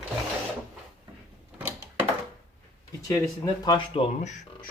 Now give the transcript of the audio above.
İçerisinde taş dolmuş.